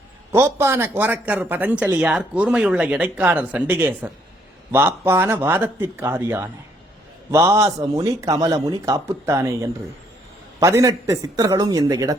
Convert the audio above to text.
கோப்பான கோரக்கர் பதஞ்சலியார், கூர்மையுள்ள இடைக்காடர் சண்டிகேசர், வாப்பான வாதத்திற்காதியான வாசமுனி கமலமுனி காப்புத்தானே என்று 18 சித்தர்களும் இந்த